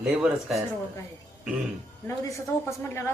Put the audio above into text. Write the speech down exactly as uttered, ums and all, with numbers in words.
लय बरंच काय असतं. सर्व काय. नऊ दिवसाचा उपास म्हटल्यावर.